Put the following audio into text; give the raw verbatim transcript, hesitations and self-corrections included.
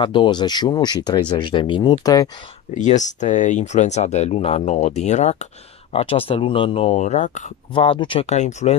douăzeci și unu și treizeci de minute este influențat de luna nouă din Rac. Această lună nouă în Rac va aduce ca influență